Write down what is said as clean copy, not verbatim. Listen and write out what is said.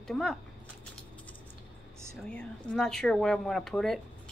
Them up. So yeah, I'm not sure where I'm going to put it.